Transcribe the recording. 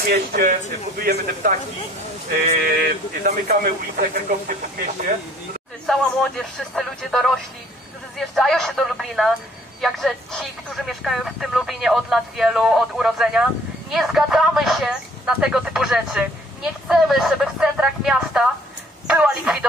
Mieście budujemy deptaki, zamykamy ulice Krakowskie Przedmieście. Cała młodzież, wszyscy ludzie dorośli, którzy zjeżdżają się do Lublina, jakże ci, którzy mieszkają w tym Lublinie od lat wielu, od urodzenia, nie zgadzamy się na tego typu rzeczy. Nie chcemy, żeby w centrach miasta była likwidowana.